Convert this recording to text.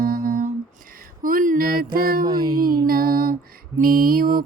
ఉన్నతమైన నీవు.